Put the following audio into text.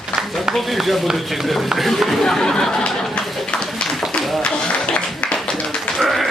Та куди ж я буду читати?